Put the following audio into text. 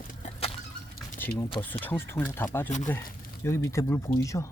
지금 벌써 청수통에서 다 빠졌는데 여기 밑에 물 보이죠?